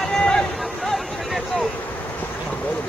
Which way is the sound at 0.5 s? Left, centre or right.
Centre.